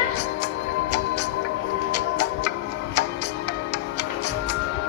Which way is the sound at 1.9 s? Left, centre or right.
Left.